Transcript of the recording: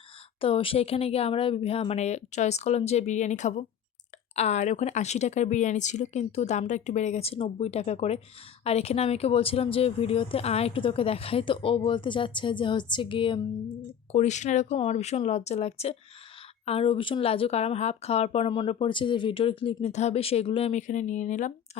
তো সেইখানে গিয়ে আমরা মানে চয়েস করলাম যে বিরিয়ানি খাবো। আর ওখানে 80 টাকার বিরিয়ানি ছিল, কিন্তু দামটা একটু বেড়ে গেছে 90 টাকা করে। আর এখানে আমি ওকে বলছিলাম যে ভিডিওতে আয় একটু তোকে দেখাই, তো ও বলতে চাচ্ছে যে হচ্ছে গিয়ে করিস না এরকম, আমার ভীষণ লজ্জা লাগছে। আর ও ভীষণ লাজুক। আর আমার হাফ খাওয়ার পর মনে পড়ছে যে ভিডিওর ক্লিপ নিতে হবে, সেগুলো আমি এখানে নিয়ে নিলাম।